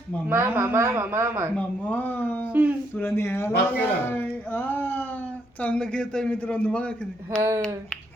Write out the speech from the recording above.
मामा मामा मामा. मामा, तुला न्यायला आलाय. आ, चांगलं घेत आहे मित्रांनो, बघा किती. हा.